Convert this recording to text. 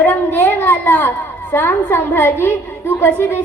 औरंगजेब आला. सांग संभाजी, तू कशी.